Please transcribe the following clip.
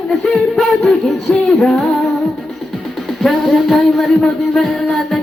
나 슬퍼지긴 싫어. 그냥 너의 말이 모두 벨라.